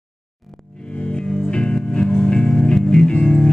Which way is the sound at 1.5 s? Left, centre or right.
Centre.